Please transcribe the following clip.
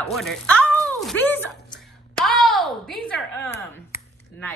Ordered. Oh, these are nice.